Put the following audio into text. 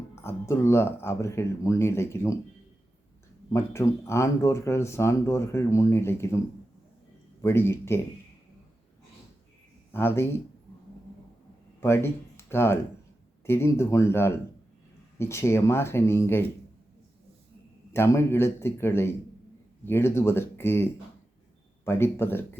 அப்துல்லா அவர்கள் முன்னிலையிலும் மற்றும் ஆன்றோர்கள் சான்றோர்கள் முன்னிலையிலும் வெளியிட்டேன். அதை படித்தால், தெரிந்து கொண்டால் நிச்சயமாக நீங்கள் தமிழ் எழுத்துக்களை எழுதுவதற்கு, படிப்பதற்கு.